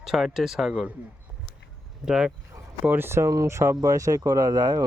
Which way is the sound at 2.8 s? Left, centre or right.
Right.